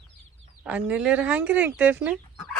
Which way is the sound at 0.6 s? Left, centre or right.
Centre.